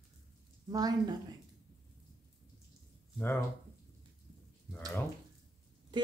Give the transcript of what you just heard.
Mind numbing. No. No.